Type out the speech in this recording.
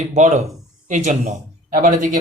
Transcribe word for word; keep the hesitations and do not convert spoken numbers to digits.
বড়, এই জন্য। এবার এদিকে।